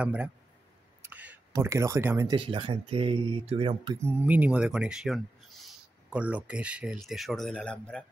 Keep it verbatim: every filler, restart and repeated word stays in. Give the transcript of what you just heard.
Alhambra, porque lógicamente si la gente tuviera un mínimo de conexión con lo que es el tesoro de la Alhambra,